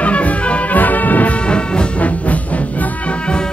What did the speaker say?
(no speech)